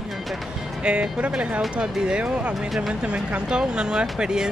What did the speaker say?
Gente, espero que les haya gustado el video. A mí realmente me encantó, una nueva experiencia.